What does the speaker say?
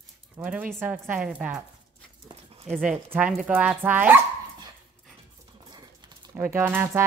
What are we so excited about? Is it time to go outside? Are we going outside?